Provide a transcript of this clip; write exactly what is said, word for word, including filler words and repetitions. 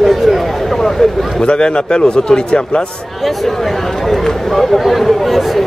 Vous avez un appel aux autorités en place? Bien sûr. Bien sûr.